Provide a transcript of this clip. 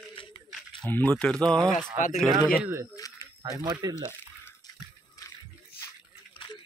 அங்க தெரியுதா? அது மட்டும் இல்ல.